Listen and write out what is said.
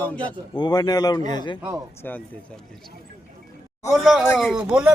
उभारण्या लावून घ्यायचे. हो. चालते चालते. बोललो.